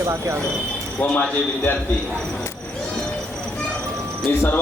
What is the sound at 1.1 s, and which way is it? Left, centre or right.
Speech, left.